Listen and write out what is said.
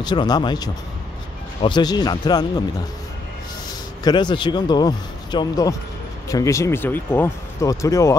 채로 남아있죠. 없어지진 않더라는 겁니다. 그래서 지금도 좀 더 경계심이 좀 있고 또 두려워.